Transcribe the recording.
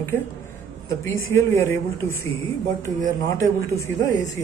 Okay, the PCL we are able to see, but we are not able to see the ACL.